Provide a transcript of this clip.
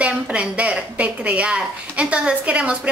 De emprender, de crear. Entonces queremos